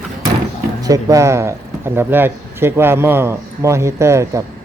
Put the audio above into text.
เช็คว่าอันดับแรกเช็คว่าหม้อฮีเตอร์กับ